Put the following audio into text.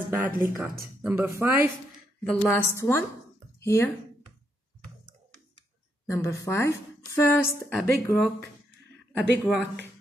Badly cut. Number 5, the last one here. Number 5, first a big rock.